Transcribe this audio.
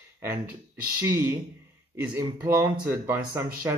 And she is implanted by some shadow.